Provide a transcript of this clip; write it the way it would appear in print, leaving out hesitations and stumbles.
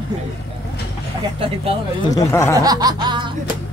Acá está sentado.